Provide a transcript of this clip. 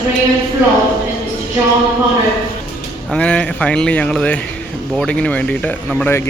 Graham Flood and Mr. John Connor. അങ്ങനെ finally ഞങ്ങളിത് ബോർഡിങ്ങിന് വേണ്ടിയിട്ട് നമ്മുടെ.